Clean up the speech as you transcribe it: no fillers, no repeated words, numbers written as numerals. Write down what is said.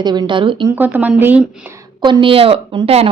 వింటారు. ఇంకొంతమంది కొన్ని ఉంటాయన్నమాట.